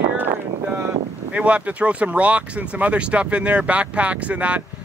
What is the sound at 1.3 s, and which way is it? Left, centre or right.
Speech, right.